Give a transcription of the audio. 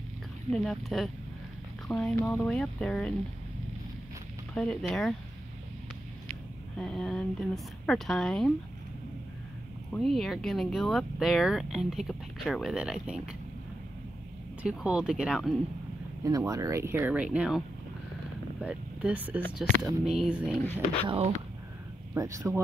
Kind enough to climb all the way up there and put it there. And in the summertime, we are gonna go up there and take a picture with it, I think. Too cold to get out in the water right here, right now. But this is just amazing and how much the water.